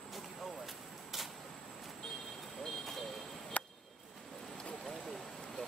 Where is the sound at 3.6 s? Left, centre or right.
Left.